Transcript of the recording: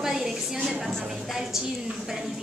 Dirección Departamental chin.